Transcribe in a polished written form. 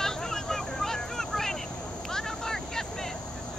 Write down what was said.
To it, Luke. Run to it, Brandon. Line on mark. Yes, man.